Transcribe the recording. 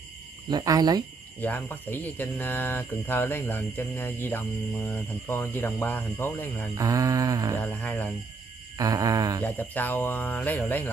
Lấy ai lấy? Dạ bác sĩ ở trên Cần Thơ lấy một lần, trên Di Đồng thành phố, Di Đồng 3 thành phố lấy một lần. À. Dạ là hai lần. À. Dạ chập sau lấy rồi lấy.